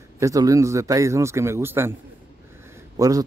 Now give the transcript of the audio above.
Estos lindos detalles son los que me gustan. Por eso.